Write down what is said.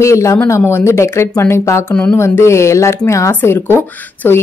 இல்லாமல் நம்ம வந்து டெக்கரேட் பண்ணி பார்க்கணுன்னு வந்து எல்லாருக்குமே ஆசை இருக்கும். ஸோ.